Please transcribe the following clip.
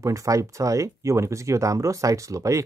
5 छ है। यो भनेको चाहिँ के हो त? हाम्रो साइड स्लोप है।